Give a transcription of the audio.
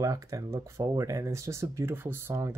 And look forward, and it's just a beautiful song.